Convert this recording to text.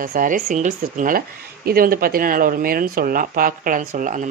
Sari singles இருக்கனால இது வந்து பார்த்திங்கன்னா நல்ல ஒரு மெரூன் சொல்லலாம், பாக்கு கலர்னு சொல்லலாம். அந்த.